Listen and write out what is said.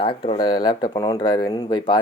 டாக்டரோட லேப்டாப்பை நோண்டுறாரு. என்னன்னு போய்.